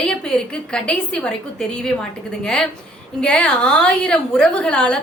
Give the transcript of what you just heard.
நிறைய பேருக்கு கடைசி வரைக்கும் தெரியவே மாட்டேங்குதுங்க. இங்க 1000 உறவுகளால.